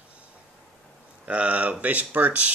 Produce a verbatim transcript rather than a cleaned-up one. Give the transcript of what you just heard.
Uh, basic parts.